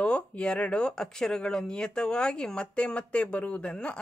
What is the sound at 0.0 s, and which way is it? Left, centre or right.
Speech, centre.